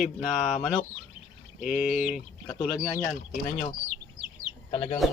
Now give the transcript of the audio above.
Na manok. Eh, katulad nga niyan, tingnan nyo. Talagang